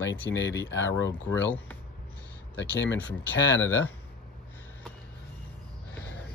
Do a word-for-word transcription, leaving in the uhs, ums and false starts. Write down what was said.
nineteen eighty Arrow Grill that came in from Canada.